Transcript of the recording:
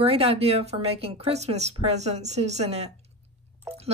Great idea for making Christmas presents, isn't it?